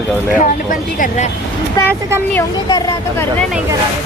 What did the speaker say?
कर ले। खानपंती कर रहा है, पैसे कम नहीं होंगे, कर रहा तो कर रहे, नहीं कर रहा।